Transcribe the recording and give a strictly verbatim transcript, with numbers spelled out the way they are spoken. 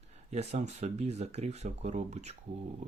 Я сам в собі закрився в коробочку.